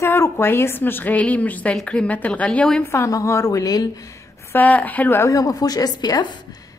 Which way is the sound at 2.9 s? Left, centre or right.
Left.